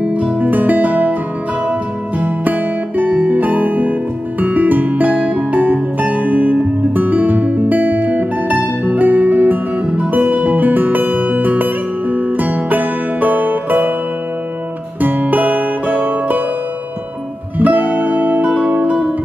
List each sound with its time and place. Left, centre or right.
0.0 s music: right
15.0 s music: right
17.6 s music: right